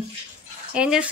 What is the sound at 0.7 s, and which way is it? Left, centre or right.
Speech, centre.